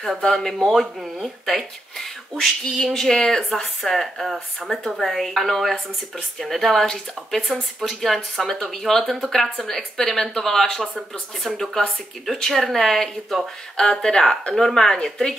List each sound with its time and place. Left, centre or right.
0.3 s speech: centre
3.5 s speech: centre